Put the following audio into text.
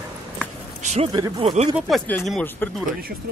Шо перебор? Ну ты попасть в меня не можешь, придурок.